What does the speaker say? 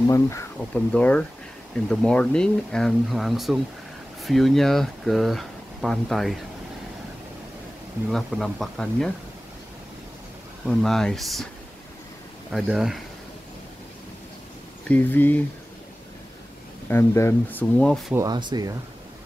Open door in the morning and langsung view-nya ke pantai. Inilah penampakannya. Oh, nice. Ada TV and then semua full AC ya.